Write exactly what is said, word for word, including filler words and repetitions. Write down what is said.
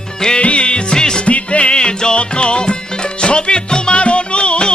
এই সৃষ্টিতে যত সবই তোমার অনু।